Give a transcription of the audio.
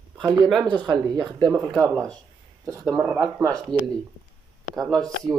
خليها مع ما تتخلي، هي خدامه في ال câblage، تتخدم من 4 ل 12 ديال الليل، câblage.